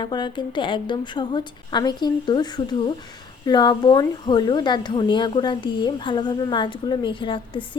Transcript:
করা কিন্তু একদম সহজ। আমি কিন্তু শুধু লবণ, হলুদ আর ধনিয়া গুঁড়া দিয়ে ভালোভাবে মাছগুলো মেখে রাখতেছি।